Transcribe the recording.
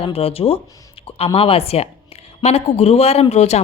రోజు అమావాస్య. మనకు గురువారం రోజు.